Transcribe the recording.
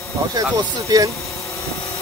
好，现在做四边。